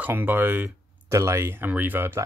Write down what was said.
Combo, delay and reverb. That